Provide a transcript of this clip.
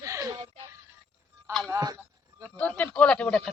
आला आला. दोन तीन कोलाटे उड्या.